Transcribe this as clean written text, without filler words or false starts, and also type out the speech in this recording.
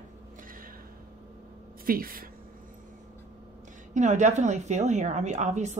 Thief. You know, I definitely feel here. I mean, obviously,